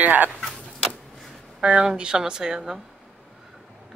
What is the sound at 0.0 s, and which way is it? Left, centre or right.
Speech, right.